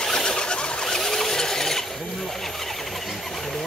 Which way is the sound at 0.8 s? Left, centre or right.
Centre.